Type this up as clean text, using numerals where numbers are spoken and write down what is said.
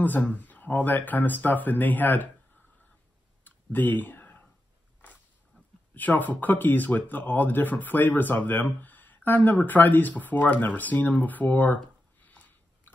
And all that kind of stuff. And they had the shelf of cookies with all the different flavors of them. I've never tried these before. I've never seen them before.